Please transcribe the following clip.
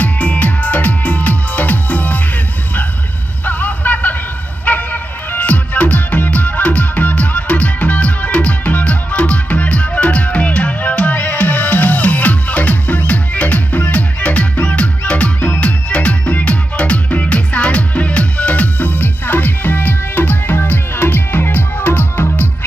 Vishal.